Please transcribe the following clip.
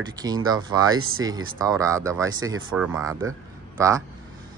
Que ainda vai ser restaurada, vai ser reformada, tá?